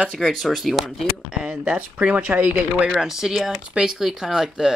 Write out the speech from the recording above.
That's a great source that you want to do, and that's pretty much how you get your way around Cydia. It's basically kind of like the